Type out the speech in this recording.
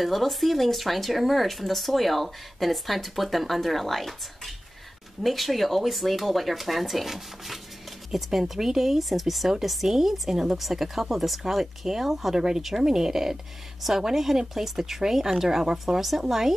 The little seedlings trying to emerge from the soil, then it's time to put them under a light. Make sure you always label what you're planting. It's been 3 days since we sowed the seeds, and it looks like a couple of the scarlet kale had already germinated. So I went ahead and placed the tray under our fluorescent light.